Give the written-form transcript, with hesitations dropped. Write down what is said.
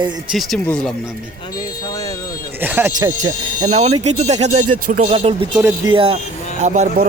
System বুঝলাম না আমি। আচ্ছা আচ্ছা, না অনেকেই তো দেখা যায় যে ছোটো কাটল ভিতরে দিয়া আবার বড়।